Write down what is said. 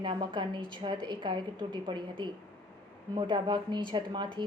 મકાનની છત એકાએક તૂટી પડી હતી. મોટાભાગની છતમાંથી.